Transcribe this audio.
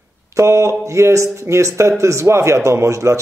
To jest niestety zła wiadomość dla